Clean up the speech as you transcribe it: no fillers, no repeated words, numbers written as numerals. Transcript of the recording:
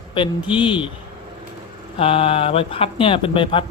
เป็นที่ ใบพัดเนี่ยเป็นใบพัด